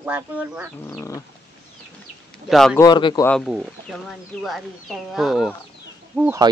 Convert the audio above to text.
Batur mah. Dagor ke ku abu. Zaman kiwari teh. Heeh.